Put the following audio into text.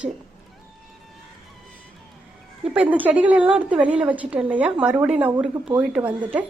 இப்போ இந்த செடிகளெல்லாம் எடுத்து வெளியில் வச்சுட்டேன் இல்லையா, மறுபடியும் நான் ஊருக்கு போயிட்டு வந்துட்டு.